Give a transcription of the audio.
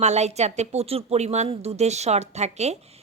মালাই চাতে প্রচুর পরিমাণ দুধের সর থাকে।